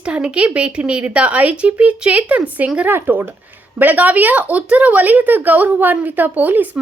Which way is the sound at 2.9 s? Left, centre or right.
Right.